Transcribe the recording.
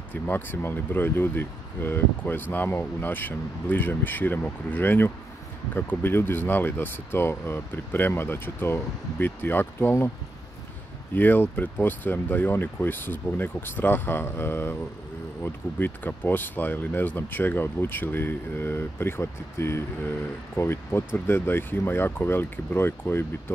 Maksimalni broj ljudi koje znamo u našem bližem i širem okruženju, kako bi ljudi znali da se to priprema, da će to biti aktualno. Jer pretpostavljam da i oni koji su zbog nekog straha od gubitka posla ili ne znam čega odlučili prihvatiti COVID potvrde, da ih ima jako veliki broj koji bi to